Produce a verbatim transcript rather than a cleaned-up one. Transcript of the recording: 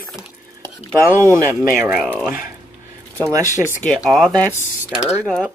Bone marrow. So let's just get all that stirred up.